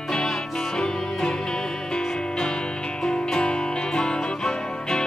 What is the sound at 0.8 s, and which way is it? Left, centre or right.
Music, centre.